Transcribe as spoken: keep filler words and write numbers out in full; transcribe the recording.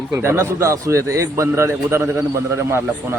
त्यांना सुद्धा असूया येते. एक बंदराला, एक उदाहरण, एखाद्या बंदराला मारला कोणा.